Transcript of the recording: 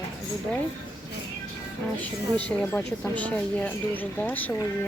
Людей. Ще більше я бачу, там ще є дуже дешево є.